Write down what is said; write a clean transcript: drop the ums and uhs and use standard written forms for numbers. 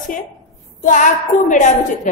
છે. તો આ આખું મેળાનું ચિત્ર.